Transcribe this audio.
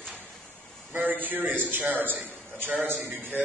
Marie Curie is a charity who cares.